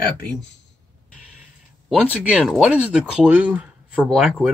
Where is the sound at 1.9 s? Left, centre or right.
Centre.